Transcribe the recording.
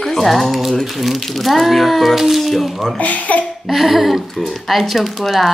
Cos'è? Oh, le camicie per farmi la colazione. Giusto. Al cioccolato.